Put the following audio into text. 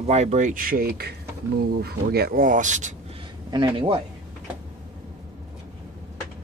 Vibrate, shake, move, or get lost in any way.